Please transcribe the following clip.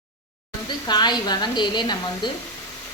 வந்து காய் வதங்கையிலே நம்ம வந்து.